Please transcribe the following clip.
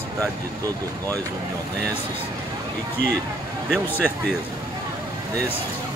Cidade de todos nós unionenses, e que tenho certeza, nesses